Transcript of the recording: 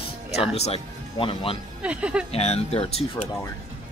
So I'm just like 1 and 1. And there are 2 for $1.